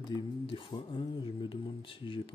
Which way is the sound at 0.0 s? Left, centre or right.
Centre.